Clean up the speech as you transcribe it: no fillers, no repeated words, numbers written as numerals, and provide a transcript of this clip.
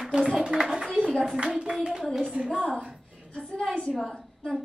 最近暑い日が続いているのですが、春日井市はなんと。